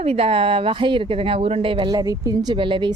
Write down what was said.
வித வகை இருக்குதுங்க. உருண்டை வெள்ளரி, பிஞ்சு வெள்ளரி,